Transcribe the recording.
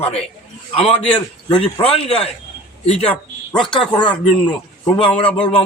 পারে। আমাদের যদি প্রাণ যায় এইটা রক্ষা করার জন্য, তবু আমরা বলবো।